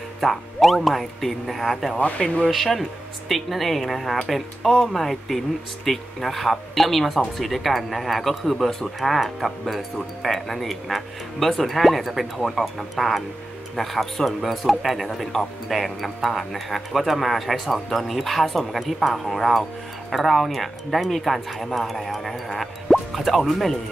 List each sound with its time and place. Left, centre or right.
0.2 s speech: centre
2.0 s speech: left
2.4 s speech: centre